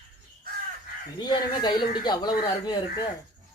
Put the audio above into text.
பிரியாணியுமே கையில் பிடிக்க அவ்வளோ ஒரு அருமையாக இருக்கு.